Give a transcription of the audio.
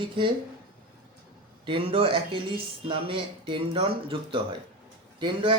দিকে Tendo Achilles নামে tendon যুক্ত হয়। টেন্ডো।